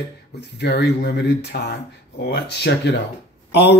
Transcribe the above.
With very limited time. Let's check it out. All